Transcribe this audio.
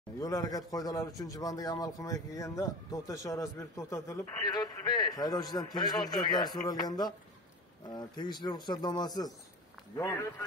Yo'l harakati qoidalari 3-bandiga amal qilmay kelganda to'xtash chorasi berib to'xtatilib, haydovchidan tegishli hujjatlar so'ralganda tegishli ruxsatnomasiz yon.